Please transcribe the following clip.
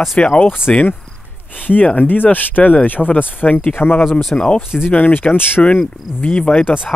Was wir auch sehen, hier an dieser Stelle, ich hoffe, das fängt die Kamera so ein bisschen auf, hier sieht man nämlich ganz schön, wie weit das